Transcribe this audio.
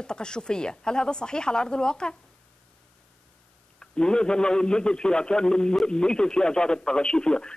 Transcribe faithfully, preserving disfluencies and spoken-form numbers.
التقشفية، هل هذا صحيح على أرض الواقع؟ ليس ليس السياسات ليس السياسات التقشفية.